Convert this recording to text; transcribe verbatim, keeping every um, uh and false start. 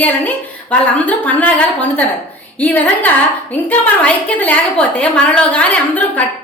చేయాలని వాళ్ళందరూ పన్నాగాలు పన్నుతున్నారు. ఈ విధంగా ఇంకా మనం ఐక్యత లేకపోతే మనలో కానీ అందరూ కట్.